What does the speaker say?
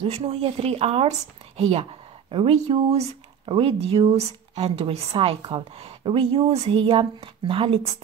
وشنو هي 3 R's؟ هي reuse، reduce and recycle. Reuse هي نهار اللي.